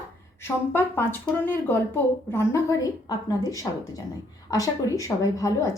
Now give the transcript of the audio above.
শম্পার পাঁচফোড়নের গল্প রান্নাঘরে আপনাদের স্বাগত জানাই। আশা করি সবাই ভালো আছেন।